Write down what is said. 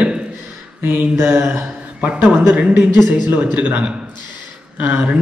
இந்த பட்டை வந்து 2 இன்ச்சு சைஸில் வச்சுருக்கிறாங்க.